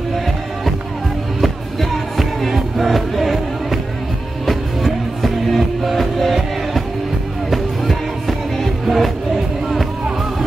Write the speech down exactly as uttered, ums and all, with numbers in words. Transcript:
Dancing in Berlin. Dancing in Berlin. Dancing in Berlin.